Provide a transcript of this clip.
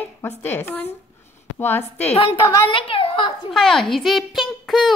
What's this? What's this? 넌 더 많은 게 하연, is it pink?